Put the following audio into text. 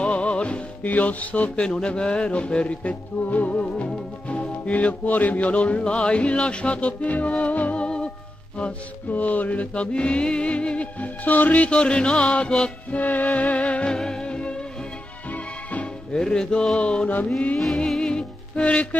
Io so che non è vero perché tu il cuore mio non l'hai lasciato più. Ascoltami, son ritornato a te. Perdonami perché.